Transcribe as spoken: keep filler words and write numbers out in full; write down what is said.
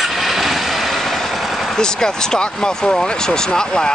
This has got the stock muffler on it, so it's not loud.